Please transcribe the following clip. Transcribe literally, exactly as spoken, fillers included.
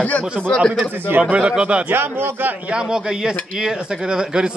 Мы, чтобы, а мы więcej zjedli. Aby nakładać. Ja mogę, ja mogę jeść i, jak говорится,